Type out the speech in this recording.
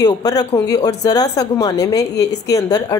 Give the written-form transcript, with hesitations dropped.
के ऊपर रखूँगी और ज़रा सा घुमाने में ये इसके अंदर।